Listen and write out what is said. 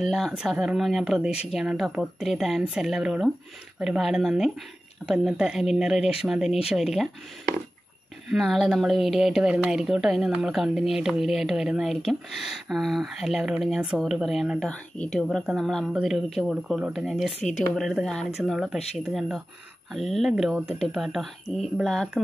എല്ലാ സഹകരണവും ഞാൻ പ്രതീക്ഷിക്കുകയാണ് കേട്ടോ. അപ്പോൾ ഒത്തിരി thanks എല്ലാവരോടും, ഒരുപാട് നന്ദി. അപ്പോൾ ഇന്നത്തെ വിന്നർ രേഷ്മ ധനീഷ് വരിക. നാളെ നമ്മൾ വീഡിയോ ആയിട്ട് വരുന്നതായിരിക്കും കേട്ടോ. ഇനി നമ്മൾ കണ്ടിന്യൂ ആയിട്ട് വീഡിയോ ആയിട്ട് വരുന്നതായിരിക്കും. എല്ലാവരോടും ഞാൻ സോറി പറയാണ് കേട്ടോ. ഈ ട്യൂബറൊക്കെ നമ്മൾ 50 രൂപയ്ക്ക് കൊടുക്കുകയുള്ളൂ കേട്ടോ. ഞാൻ ജസ്റ്റ് ഈ ട്യൂബർ എടുത്ത് കാണിച്ചെന്നുള്ളൂ. പക്ഷേ ഇത് കണ്ടോ, നല്ല ഗ്രോത്ത് ടിപ്പാട്ടോ. ഈ ബ്ലാക്ക്.